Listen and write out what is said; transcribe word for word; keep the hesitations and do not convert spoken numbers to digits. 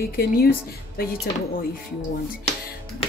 You can use vegetable oil if you want.